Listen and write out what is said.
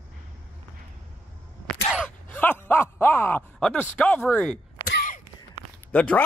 Ha ha ha! A discovery! The